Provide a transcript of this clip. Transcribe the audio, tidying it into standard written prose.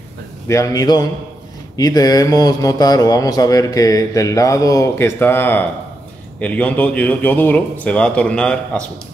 De almidón, y debemos notar o vamos a ver que del lado que está el ion yoduro se va a tornar azul.